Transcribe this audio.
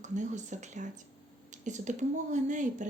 Книгу з заклять. І за допомогою неї.